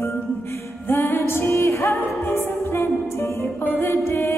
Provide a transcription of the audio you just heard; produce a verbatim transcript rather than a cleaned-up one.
That she hath peace and plenty all the day.